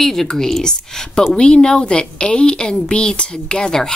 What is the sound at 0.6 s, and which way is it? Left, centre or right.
A woman's voice, left.